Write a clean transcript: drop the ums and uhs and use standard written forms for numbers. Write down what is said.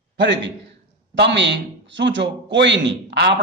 ફરીથી, તમે શું છો? કોઈની. આ.